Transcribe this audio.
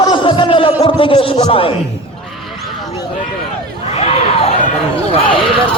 సెకండ్లలో పూర్తి చేసుకున్నాయి.